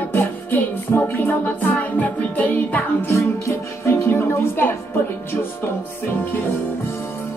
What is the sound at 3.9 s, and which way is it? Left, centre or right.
Music, left.